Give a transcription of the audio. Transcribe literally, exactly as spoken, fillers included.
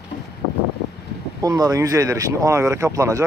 Bunların yüzeyleri şimdi ona göre kaplanacak.